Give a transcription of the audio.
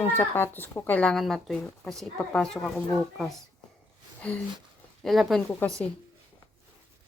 Yung sapatos ko kailangan matuyo kasi ipapasok ako bukas. Lalaban ko kasi.